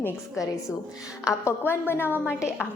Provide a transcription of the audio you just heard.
Mix કરીશું. આ પકવાન બનાવવા માટે.